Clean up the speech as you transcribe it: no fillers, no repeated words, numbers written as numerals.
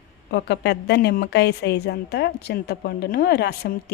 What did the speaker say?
ఒక పెద్ద నిమ్మకాయ సైజ్ అంతా చింతపండును రసం.